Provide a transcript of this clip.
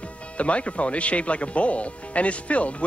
The microphone is shaped like a bowl and is filled with